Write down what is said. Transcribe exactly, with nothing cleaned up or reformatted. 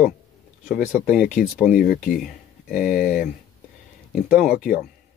Deixa eu ver se eu tenho aqui disponível aqui. É... Então, aqui, ó.